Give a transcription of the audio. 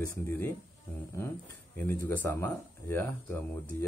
Sendiri. Ini juga sama ya. Kemudian.